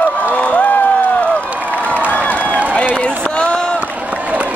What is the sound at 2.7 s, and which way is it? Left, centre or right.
Run, left.